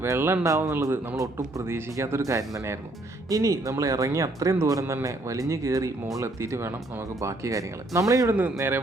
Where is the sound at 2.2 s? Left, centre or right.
Right.